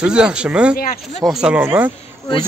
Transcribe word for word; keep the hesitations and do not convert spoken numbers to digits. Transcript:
Siz yaxshimi? Yaxshimi? Sog' salomat.